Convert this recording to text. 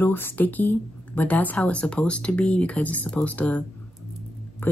Sticky, but that's how it's supposed to be because it's supposed to put